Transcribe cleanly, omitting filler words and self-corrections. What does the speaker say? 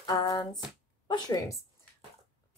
and mushrooms.